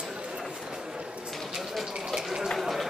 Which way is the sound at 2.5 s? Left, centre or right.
Centre.